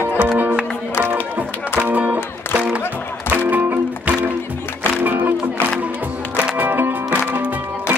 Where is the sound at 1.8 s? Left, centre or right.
Right.